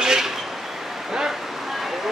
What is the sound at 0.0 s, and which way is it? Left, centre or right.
Vehicle, centre.